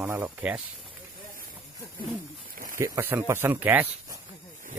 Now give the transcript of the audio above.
Ngono lho, guys. Ki pesen-pesen, guys.